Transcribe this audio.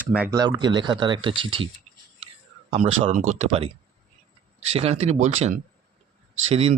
ম্যাকলাউডকে লেখা তার একটা চিঠি আমরা স্মরণ করতে পারি। সেখানে তিনি বলছেন, সেদিন।